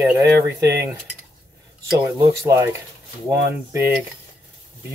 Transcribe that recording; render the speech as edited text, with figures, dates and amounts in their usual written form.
Get everything so it looks like one big